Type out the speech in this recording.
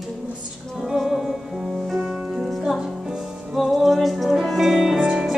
You must go. You've got more important things to